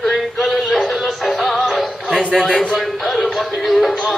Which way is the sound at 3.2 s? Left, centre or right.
Centre.